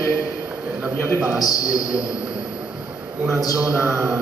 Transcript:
La via dei Bassi e via dei Una zona